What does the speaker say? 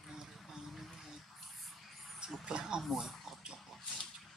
មកបានស្លុបផ្លាស់អស់មួយអត់ចុះអត់តាម។